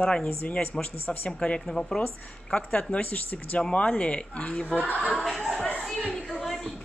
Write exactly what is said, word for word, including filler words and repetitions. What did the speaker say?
Заранее извиняюсь, может, не совсем корректный вопрос. Как ты относишься к Джамале и вот... Просили не говорить.